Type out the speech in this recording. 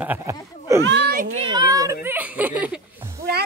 ¡Ay, qué arte!